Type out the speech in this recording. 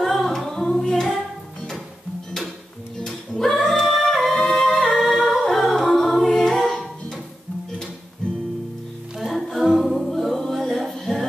Oh, yeah. Wow, yeah. Oh, I love her.